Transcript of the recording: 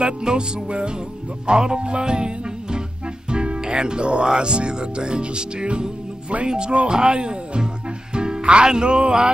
That knows so well the art of lying. And though I see the danger still, the flames grow higher. I know I.